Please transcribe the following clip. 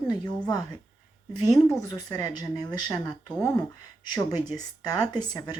Уваги. Він був зосереджений лише на тому, щоби дістатися.